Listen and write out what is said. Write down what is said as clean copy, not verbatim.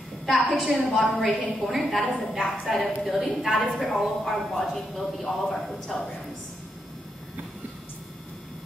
That picture in the bottom right-hand corner, that is the back side of the building. That is where all of our lodging will be, all of our hotel rooms.